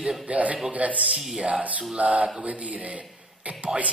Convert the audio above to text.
della democrazia, sulla, come dire, e poi si